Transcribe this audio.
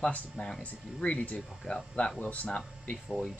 Plastic mount is if you really do cock it up, that will snap before you